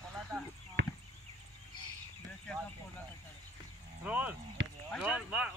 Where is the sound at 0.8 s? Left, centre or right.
Right.